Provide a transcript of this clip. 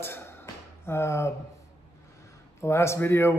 The last video